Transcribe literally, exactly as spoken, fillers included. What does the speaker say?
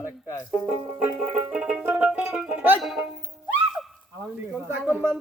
চিকন চাকন।